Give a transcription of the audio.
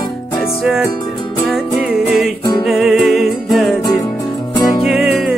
Həsrətim məni kül eylədi. Nə.